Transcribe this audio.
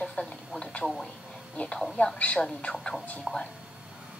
这份礼物的周围也同样设立重重机关。